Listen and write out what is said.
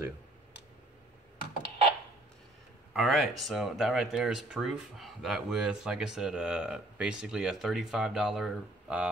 Do. All right, so that right there is proof that with, like I said, basically a $35